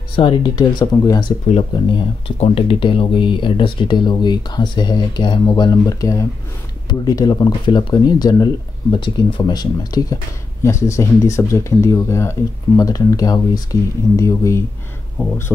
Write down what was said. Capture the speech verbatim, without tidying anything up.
सारी डिटेल्स अपन को यहाँ से फिलअप करनी है। जो कॉन्टैक्ट डिटेल हो गई, एड्रेस डिटेल हो गई, कहाँ से है, क्या है, मोबाइल नंबर क्या है, पूरी डिटेल अपन को फिलअप करनी है जनरल बच्चे की इन्फॉर्मेशन में, ठीक है। यहाँ से जैसे हिंदी सब्जेक्ट हिंदी हो गया, मदर टंग क्या हो गई इसकी, हिंदी हो गई, और।